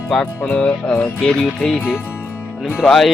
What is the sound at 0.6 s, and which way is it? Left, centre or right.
Music, left.